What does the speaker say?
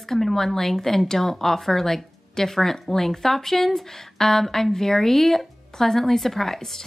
Come in one length and don't offer like different length options. I'm very pleasantly surprised.